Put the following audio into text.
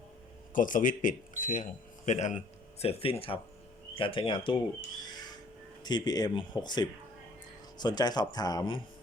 กดสวิตช์ปิดเครื่องเป็นอันเสร็จสิ้นครับ การใช้งานตู้ TPM 60 สนใจสอบถาม